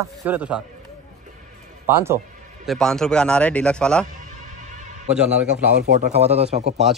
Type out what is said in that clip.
क्यों रे तुषार? 500। तो ये 500 रुपये का अनार है डीलक्स वाला। वो जो अनार का फ्लावर पॉट रखा हुआ था तो इसमें आपको 5